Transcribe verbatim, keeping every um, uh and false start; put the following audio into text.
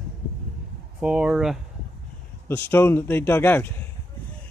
For uh, the stone that they dug out.